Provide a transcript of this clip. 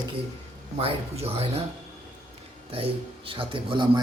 থেকে মায়ের পুজো হয় না, তাই সাথে ভোলা মায়ের।